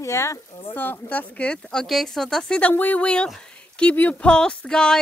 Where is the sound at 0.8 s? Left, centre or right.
Left.